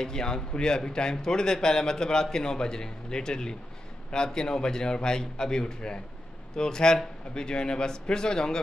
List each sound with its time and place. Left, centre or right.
0.0 s a man's voice: centre